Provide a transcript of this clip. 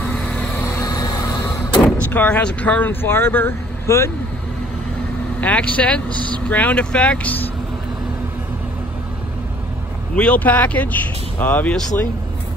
This car has a carbon fiber hood, accents, ground effects, wheel package, obviously.